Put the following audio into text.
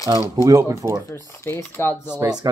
Who we hoping for? For Space Godzilla.